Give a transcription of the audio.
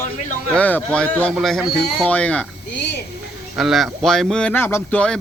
เออ ปล่อยตัวมาเลยให้มันถึงคอเองอ่ะ ดี นั่นแหละ ปล่อยมือนาบลำตัวเอง